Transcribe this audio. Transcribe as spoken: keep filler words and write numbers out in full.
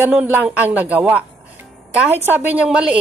Ganun lang ang nagawa. Kahit sabi niyang maliit,